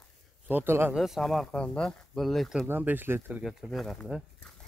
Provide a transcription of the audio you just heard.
Sotiladi Samarqandda 1 litrdan 5 litrgacha beradi.